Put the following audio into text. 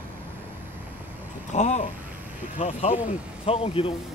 좋다. 좋다. 40 기동.